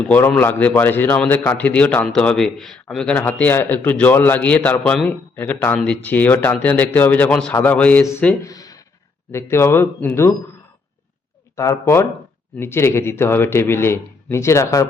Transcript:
গরম লাগতে পারে, সেই জন্য আমাদের কাঠি দিয়েও টানতে হবে। আমি এখানে হাতে একটু জল লাগিয়ে তারপর আমি এটাকে টান দিচ্ছি। এবার টানতে দেখতে পাবে যখন সাদা হয়ে এসছে, দেখতে পাবো কিন্তু। তারপর নিচে রেখে দিতে হবে টেবিলে। নিচে রাখার।